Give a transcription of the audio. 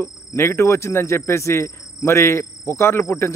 Negative వచ్చిందని చెప్పేసి మరి పుకార్లు పుట్టించ.